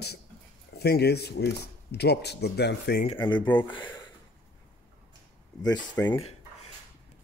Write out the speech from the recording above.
Thing is, we dropped the damn thing and we broke this thing.